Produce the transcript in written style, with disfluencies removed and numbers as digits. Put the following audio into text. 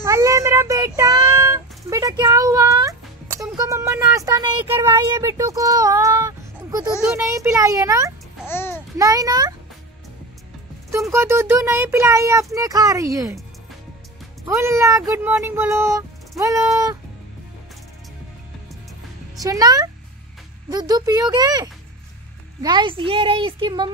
अरे मेरा बेटा, बेटा क्या हुआ तुमको? मम्मा नाश्ता नहीं करवाई है बिट्टू को। हाँ, तुमको दूध नहीं पिलाई है ना? नहीं ना, तुमको दूध नहीं पिलाई है, अपने खा रही है। बोलो गुड मॉर्निंग बोलो, बोलो। सुनना, दूध पियोगे? गाइस ये रही इसकी मम्मा।